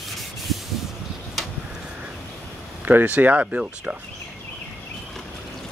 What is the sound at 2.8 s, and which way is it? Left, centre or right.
Speech, right.